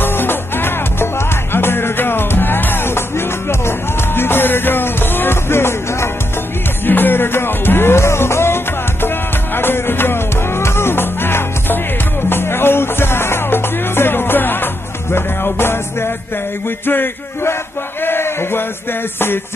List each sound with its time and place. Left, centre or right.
0.0 s music: left
9.6 s music: left
16.6 s a sound: left
19.1 s music: left